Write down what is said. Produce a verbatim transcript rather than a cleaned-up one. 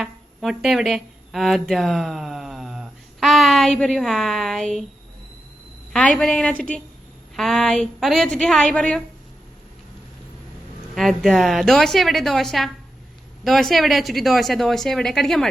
മുട്ട എവിടെ? അതാ. ഹായ് പറയൂ, ഹായ് ഹായ് പറയൂ. എങ്ങനെയാ ചുറ്റി? ഹായ് പറയൂ ചുറ്റി, ഹായ് പറയൂ. അതാ. ദോശ എവിടെ? ദോശ, ദോശ എവിടെ ചുറ്റി? ദോശ, ദോശ എവിടെ? കടിക്കാൻ പാടില്ല.